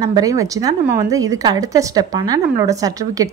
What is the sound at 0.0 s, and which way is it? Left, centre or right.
A woman's voice, centre.